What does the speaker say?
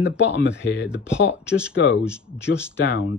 In the bottom of here, the pot just goes just down.